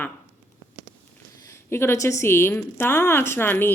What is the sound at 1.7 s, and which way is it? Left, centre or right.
A woman's voice, left.